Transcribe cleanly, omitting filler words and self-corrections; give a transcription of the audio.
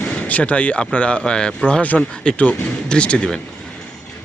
সেটাই আপনারা প্রশাসন একটু দৃষ্টি দিবেন।